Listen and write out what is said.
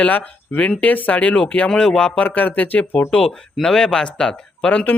Vintage sari look यामुळे वापरकर्त्याचे photo नवे भासतात. परंतु.